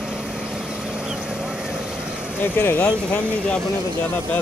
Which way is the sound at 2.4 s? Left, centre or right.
Left.